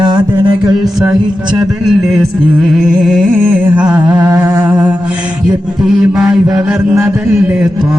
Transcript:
യാതനകൾ സഹിച്ചതല്ലേ സ്നേഹ, യത്തീമായി വളർന്നതല്ലേ.